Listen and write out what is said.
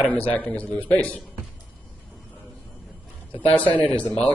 Atom is acting as a Lewis base. The thiocyanate is the